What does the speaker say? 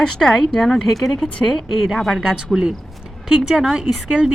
আকাশটাই যেন ঢেকে রেখেছে এই রাবার গাছগুলি, ঠিক যেন স্কেল।